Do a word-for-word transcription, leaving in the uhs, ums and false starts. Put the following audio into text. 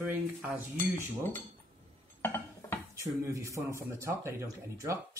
As usual, to remove your funnel from the top so you don't get any drops.